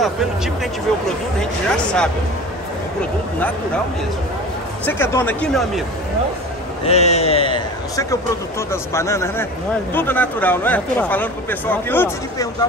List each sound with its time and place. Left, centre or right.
1.4 s speech: centre
4.8 s speech: centre
6.8 s a man's voice: centre